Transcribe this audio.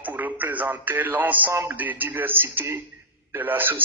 Pour représenter l'ensemble des diversités de la société.